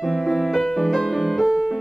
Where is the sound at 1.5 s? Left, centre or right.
Centre.